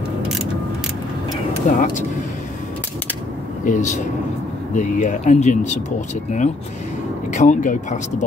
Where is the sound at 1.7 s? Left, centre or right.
Left.